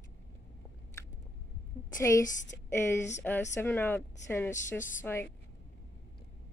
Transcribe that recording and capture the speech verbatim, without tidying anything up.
Taste is a seven out of ten. It's just like.